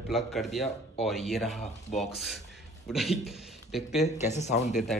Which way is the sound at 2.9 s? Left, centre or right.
Centre.